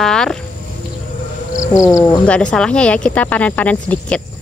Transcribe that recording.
Nggak ada salahnya ya kita panen-panen sedikit.